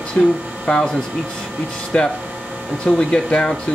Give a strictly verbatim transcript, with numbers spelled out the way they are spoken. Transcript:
Two thousandths each, each step until we get down to